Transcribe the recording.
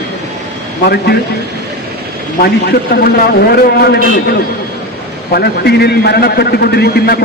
മറിച്ച് മനുഷ്യത്വമുള്ള ഓരോ ആളുകളും ഫലസ്തീനിൽ മരണപ്പെട്ടുകൊണ്ടിരിക്കുന്ന.